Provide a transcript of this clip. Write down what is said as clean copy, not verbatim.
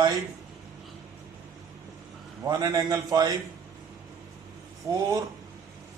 5, 1 and angle 5, 4.